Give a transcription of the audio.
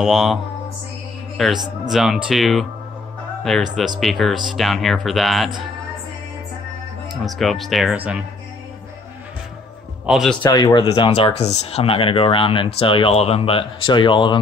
The wall. There's zone 2. There's the speakers down here for that. Let's go upstairs and I'll just tell you where the zones are because I'm not going to go around and tell you all of them, but show you all of them.